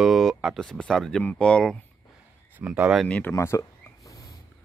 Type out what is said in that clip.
Atau sebesar jempol. Sementara ini termasuk.